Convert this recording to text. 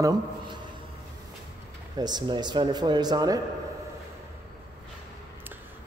Has some nice fender flares on it.